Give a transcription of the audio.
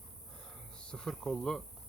Sıfır kollu.